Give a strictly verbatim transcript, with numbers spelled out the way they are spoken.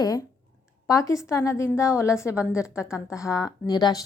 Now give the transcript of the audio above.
ಪಾಕಿಸ್ತಾನದಿಂದ ವಲಸೆ ಬಂದಿರತಕ್ಕಂತಹ ನಿರಾಶ್ರಿತ.